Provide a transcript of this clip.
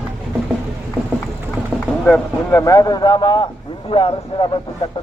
இந்த மேடை தாமா இந்திய அரசியலமைப்பு சட்ட.